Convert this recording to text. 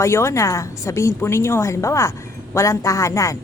Kayo na sabihin po ninyo, halimbawa, walang tahanan.